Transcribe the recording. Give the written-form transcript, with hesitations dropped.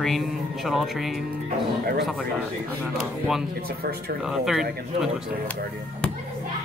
Train, shut all trains, stuff like that. And then one, It's the first turn third Twin Twister. Guardian.